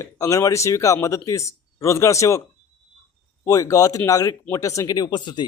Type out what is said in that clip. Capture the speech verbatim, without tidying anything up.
अंगणवाडी सेविका, मदतनीस, रोजगार सेवक व गावातील नागरिक मोठ्या संख्येने उपस्थित होते.